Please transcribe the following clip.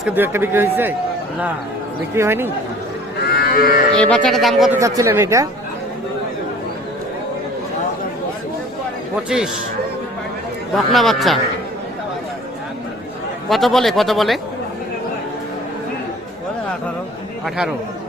আজকে দু একটা বিক্রি হয়েছে? না, বিক্রি হয়নি। এই বাচ্চাটার দাম কত চাচ্ছিলেন? এটা 25। বকনা বাচ্চা। কত বলে? কত বলে? 18। 18।